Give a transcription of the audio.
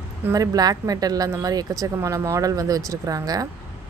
இந்த மாதிரி பிளாக் மெட்டலில் அந்த மாதிரி எக்கச்சக்கமான மாடல் வந்து வச்சுருக்குறாங்க.